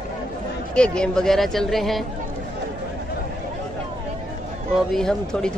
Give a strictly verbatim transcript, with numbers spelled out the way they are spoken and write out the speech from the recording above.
ये गेम वगैरह चल रहे हैं, तो अभी हम थोड़ी।